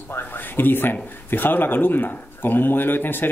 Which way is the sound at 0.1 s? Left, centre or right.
Left.